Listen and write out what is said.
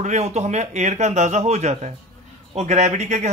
रहे हो तो हमें एयर का अंदाजा हो जाता है। और ग्रेविटी के।